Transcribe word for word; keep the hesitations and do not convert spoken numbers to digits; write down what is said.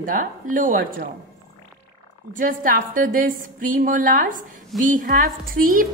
The lower jaw. Just after this premolars, we have three.